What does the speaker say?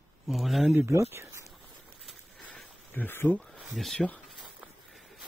Bon, voilà un des blocs. Le flot, bien sûr.